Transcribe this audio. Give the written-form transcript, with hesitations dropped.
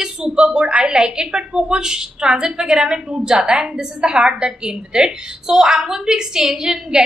Super good, I like it, but वो कुछ transit वगैरह में टूट जाता है and this is the heart that came with it. So I'm going to exchange and get.